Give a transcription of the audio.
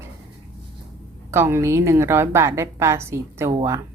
กล่องนี้100 บาทได้ปลา4 ตัว